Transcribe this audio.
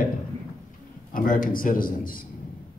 American citizens.